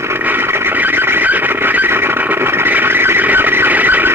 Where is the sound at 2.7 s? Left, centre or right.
Right.